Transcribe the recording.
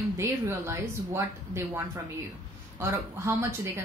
They realize what they want from you or how much they can.